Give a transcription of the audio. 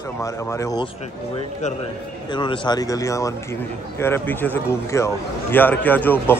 हमारे होस्ट हैं, वेट कर रहे हैं, इन्होंने सारी गलियां बंद की हुई हैं, कह रहे हैं पीछे से घूम के आओ। यार क्या जो।